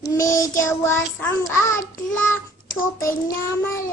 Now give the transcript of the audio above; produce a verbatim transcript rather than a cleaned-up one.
Migawas ang adlaw, tubig na.